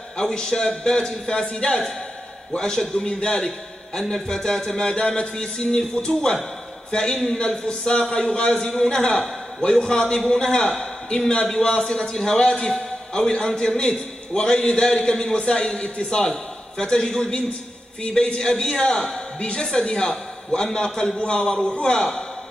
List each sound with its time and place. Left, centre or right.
0.2 s a man's voice: centre
4.9 s a man's voice: left